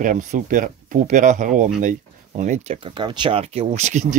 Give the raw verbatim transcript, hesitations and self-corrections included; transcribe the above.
Прям супер-пупер огромный. Вон, видите, как овчарки ушки.